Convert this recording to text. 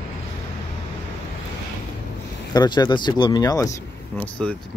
Короче, это стекло менялось. Но тут.